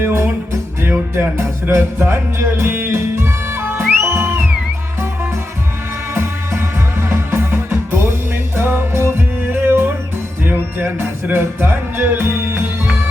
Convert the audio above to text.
देऊन देव त्यांना श्रद्धांजली. 2 मिनिटं उभी रेवून देव त्यांना श्रद्धांजली.